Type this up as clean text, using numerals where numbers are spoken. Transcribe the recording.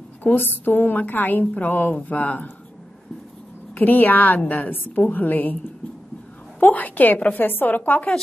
Costuma cair em prova. Criadas por lei. Por quê, professora? Qual que é a